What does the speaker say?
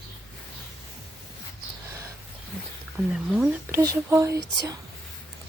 Тут анемони приживаються.